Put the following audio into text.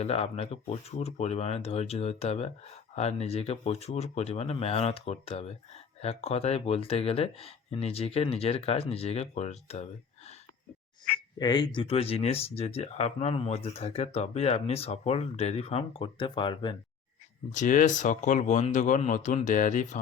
গেলে আপনাকে প্রচুর পরিমাণে ধৈর্য ধরতে হবে আর নিজেকে প্রচুর পরিমাণে মেহনত করতে হবে। এক কথায় বলতে গেলে নিজেকে নিজের কাজ নিজেকে করতে হবে। এই দুটো জিনিস যদি আপনার মধ্যে থাকে, তবেই আপনি সফল ডেয়ারি ফার্ম করতে পারবেন। যে সকল বন্ধুগণ নতুন ডেয়ারি ফার্ম।